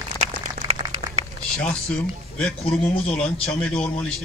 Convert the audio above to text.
Şahsım ve kurumumuz olan Çameli Orman